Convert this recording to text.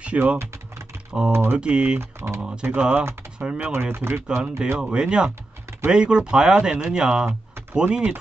여기 제가 설명을 해 드릴까 하는데요. 왜냐? 왜 이걸 봐야 되느냐? 본인이.